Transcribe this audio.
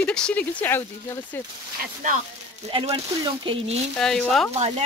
داكشي اللي قلتي عاودي، يلا سير. حسنه، الألوان كلهم كاينين. ايوا. الله. لا.